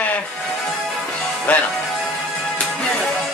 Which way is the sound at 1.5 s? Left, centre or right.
Left.